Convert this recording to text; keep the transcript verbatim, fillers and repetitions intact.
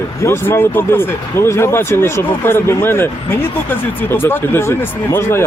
Ви ж Я оцінив мали докази. Подивитися. Ну ви ж Я не бачили, що оцінив докази. Мені- Попереду мене. Мені доказів ці Подожди, достатньо для підождіть. Винесення Можна я?